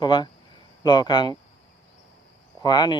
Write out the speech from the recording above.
ราะว่า ล้อข้าง ขวานี่